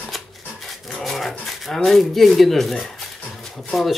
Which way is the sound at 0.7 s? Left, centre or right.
Centre.